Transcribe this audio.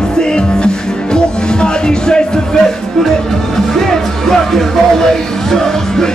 Sitz. Ruf mal die Scheiße fest, du nimmst Rock'n'Roll, ladies and gentlemen.